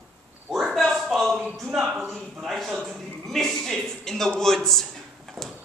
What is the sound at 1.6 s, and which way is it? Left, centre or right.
A man's voice, centre.